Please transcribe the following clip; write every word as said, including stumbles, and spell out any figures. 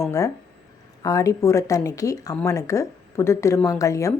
ஆடிப்பூரத்தன்னைக்கு அம்மனுக்கு புது திருமாங்கல்யம்.